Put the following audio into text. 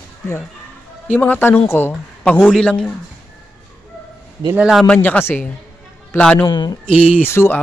Yeah. Yung mga tanong ko, panghuli lang yun. Nilalaman niya kasi, planong i-sue.